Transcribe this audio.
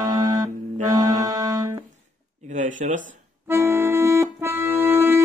ля. Играю еще раз.